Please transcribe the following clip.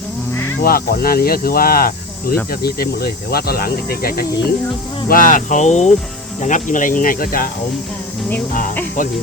เพราะว่าก่อนหน้านี้ก็คือว่าตรงนี้จะมีเต็มหมดเลย แต่ว่าตอนหลังเด็กๆอยากจะเห็นว่าเขาจะงับกินอะไรยังไงก็จะเอา ก้อนหิน